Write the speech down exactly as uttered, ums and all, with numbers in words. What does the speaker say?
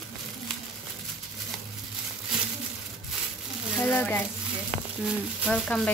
Hello guys. Mm, welcome back.